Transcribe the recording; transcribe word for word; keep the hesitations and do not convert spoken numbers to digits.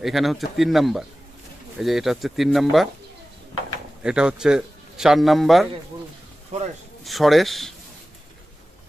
এখানে হচ্ছে তিন নাম্বার, এই যে এটা হচ্ছে তিন নাম্বার, এটা হচ্ছে চার নাম্বার সরেশ।